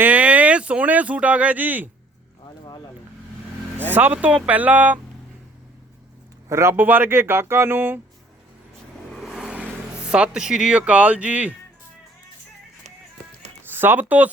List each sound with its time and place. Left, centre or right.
0.0 s speech: centre
3.9 s speech: right
6.5 s speech: right
9.2 s vehicle: centre
10.1 s speech: centre
13.7 s speech: right